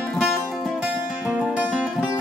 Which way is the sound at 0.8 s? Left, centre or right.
Centre.